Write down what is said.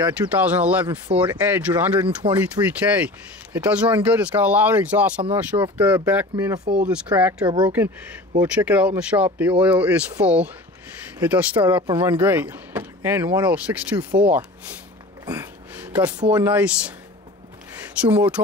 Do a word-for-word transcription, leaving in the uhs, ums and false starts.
Got two thousand eleven Ford Edge with a hundred twenty-three K. It does run good. It's got a loud exhaust. I'm not sure if the back manifold is cracked or broken. We'll check it out in the shop. The oil is full. It does start up and run great. N one oh six two four. Got four nice Sumo.